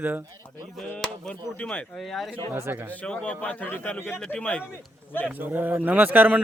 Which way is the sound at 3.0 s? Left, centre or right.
Centre.